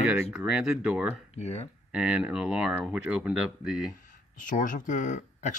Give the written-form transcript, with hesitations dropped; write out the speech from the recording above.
You got a granted door. Yeah. And an alarm, which opened up the source of the